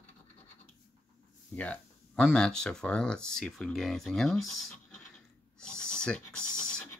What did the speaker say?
We got one match so far. Let's see if we can get anything else. 6.